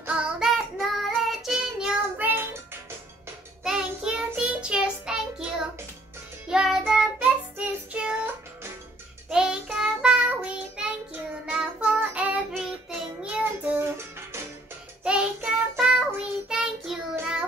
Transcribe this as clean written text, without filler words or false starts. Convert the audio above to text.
All that knowledge in your brain. Thank you, teachers, thank you. You're the best, it's true. Take a bow, we thank you now for everything you do. Take a bow, we thank you now.